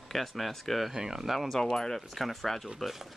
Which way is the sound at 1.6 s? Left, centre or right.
Centre.